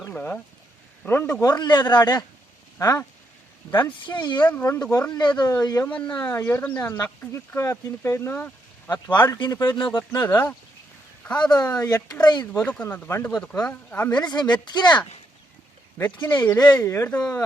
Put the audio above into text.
గొర్రెలు రెండు గొర్రెలు లేదు రాడే. దన్సి ఏం రెండు గొర్రెలు లేదు, ఏమన్నా ఏదన్నా నక్క గిక్క తినిపోయిందో ఆ త్వాళ్ళు తినిపోయిందో ಗೊತ್ತనದು కాదు. ఎట్లా ఇది బతుకు అన్నది బండి బతుకు. ఆ మెలిసి మెతికినా మెతికినా ఎలే ఏడుదో.